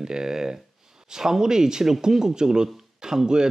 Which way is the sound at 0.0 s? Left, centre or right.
Centre.